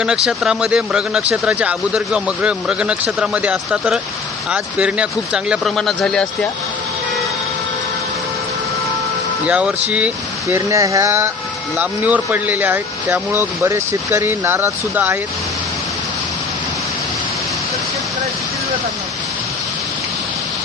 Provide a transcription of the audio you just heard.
नक्षत्रामध्ये, मृग नक्षत्राच्या अगोदर किंवा मृग नक्षत्रामध्ये असता तर आज पेरण्या खूप चांगल्या प्रमाणात झाल्या असत्या. यावर्षी पेरण्या ह्या लांबणीवर पडलेल्या आहेत, त्यामुळं बरेच शेतकरी नाराजसुद्धा आहेत.